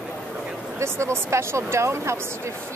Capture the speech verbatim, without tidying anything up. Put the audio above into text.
This little special dome helps to diffuse.